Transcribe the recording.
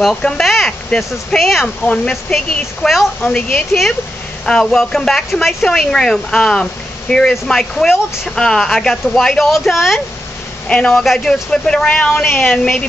Welcome back. This is Pam on Miss Piggie's Quilt on the YouTube. Welcome back to my sewing room. Here is my quilt. I got the white all done, and all I gotta do is flip it around and maybe